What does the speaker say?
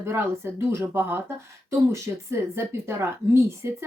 Збиралося дуже багато, тому що це за півтора місяця.